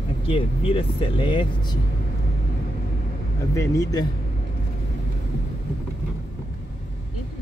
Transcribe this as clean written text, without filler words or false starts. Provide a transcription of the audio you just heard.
Aqui é Vila Celeste, Avenida.